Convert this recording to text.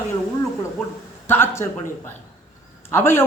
அவங்கள உள்ளுக்குள்ளே போட்டு டார்ச்சர் பண்ணியிருப்பாங்க. அவன்.